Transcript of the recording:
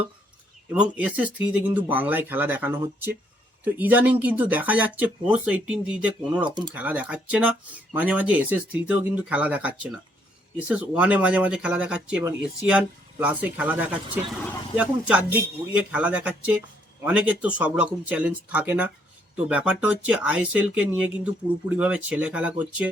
এবং SS3-তে কিন্তু বাংলায় খেলা দেখানো হচ্ছে। তো ইদানিং কিন্তু দেখা যাচ্ছে স্পোর্টস 18 3-তে কোনো রকম খেলা দেখাচ্ছে না, মাঝে মাঝে SS3-তেও কিন্তু খেলা দেখাচ্ছে না, SS1-এ মাঝে মাঝে খেলা দেখাচ্ছে এবং এশিয়ান প্লাসে খেলা দেখাচ্ছে, এরকম চারদিক ঘুরিয়ে খেলা দেখাচ্ছে। অনেকের তো সব রকম চ্যালেঞ্জ থাকে না। তো ব্যাপারটা হচ্ছে আইএসএলকে নিয়ে কিন্তু পুরোপুরিভাবে ছেলে খেলা করছে।